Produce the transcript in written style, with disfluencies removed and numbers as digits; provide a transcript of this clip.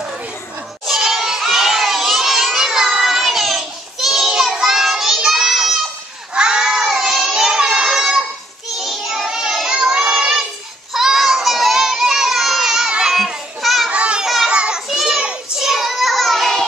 Early in the morning, see the bunny goes all in a row. See the little worms pull the little lever, choo choo away.